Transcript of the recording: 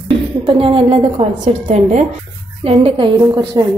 ഇപ്പം ഞാൻ എല്ലാം ഇത് കുഴച്ചെടുത്തിട്ടുണ്ട്. രണ്ട് കയ്യിലും കുറച്ച് വെള്ളം.